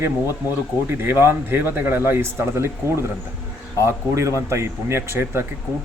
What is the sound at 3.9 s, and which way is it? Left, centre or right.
A man's voice, right.